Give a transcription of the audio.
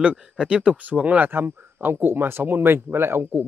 Lực tiếp tục xuống là thăm ông cụ mà sống một mình với lại ông cụ.